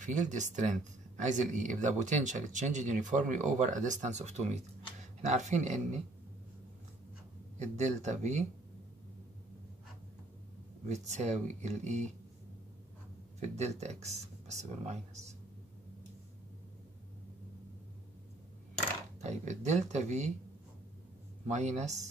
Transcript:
Field strength، عايز ال E if the potential changed uniformly over a distance of 2 meter. إحنا عارفين ان ال delta V بتساوي ال E في ال delta X بس بال minus. طيب ال delta V minus.